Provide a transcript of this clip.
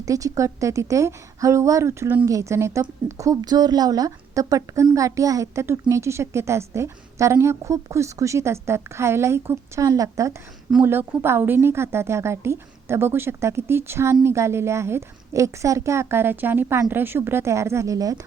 जिथे चिकटते तिथे हळूवार उचलून घ्यायचं, नाही तर खूप जोर लावला तर पटकन गाठी आहेत त्या तुटण्याची शक्यता असते, कारण ह्या खूप खुसखुशीत असतात, खायलाही खूप छान लागतात, मुलं खूप आवडीने खातात ह्या गाठी. तर बघू शकता किती छान निघालेल्या आहेत, एकसारख्या आकाराच्या आणि पांढऱ्या शुभ्र तयार झालेल्या आहेत.